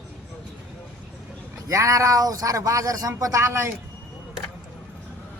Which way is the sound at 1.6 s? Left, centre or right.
Right.